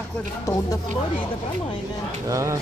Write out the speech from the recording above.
Coisa toda florida pra mãe, né? Ah,